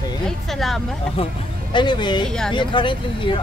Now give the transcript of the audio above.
Ay, salamat. Anyway, we are currently here.